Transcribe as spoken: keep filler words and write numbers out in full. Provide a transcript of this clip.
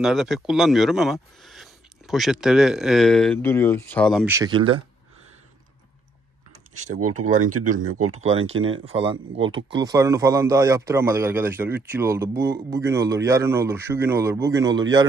Pek kullanmıyorum ama poşetleri e, duruyor sağlam bir şekilde. İşte koltuklarınki durmuyor. Koltuklarınkini falan, koltuk kılıflarını falan daha yaptıramadık arkadaşlar. üç yıl oldu. Bu bugün olur, yarın olur, şu gün olur, bugün olur, yarın.